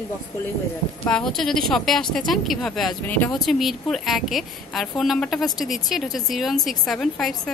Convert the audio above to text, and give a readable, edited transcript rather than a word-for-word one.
Box করলেই হয়ে যাবে। বা হচ্ছে যদি শপে আসতে চান কিভাবে আসবেন, এটা হচ্ছে মিরপুর 1-এ। আর ফোন নাম্বারটা ফার্স্টে দিচ্ছি, এটা হচ্ছে 01675।